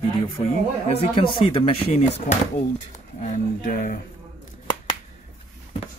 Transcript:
Video for you. As you can see, the machine is quite old and